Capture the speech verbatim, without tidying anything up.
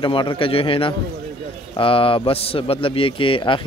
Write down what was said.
टमाटर का जो है ना आ, बस मतलब ये कि आखिरी।